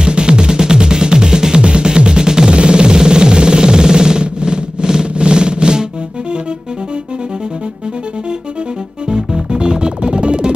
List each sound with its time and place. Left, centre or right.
0.0 s music: right
9.1 s music: right